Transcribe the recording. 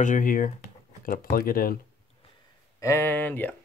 Charger here, gonna plug it in, and yeah.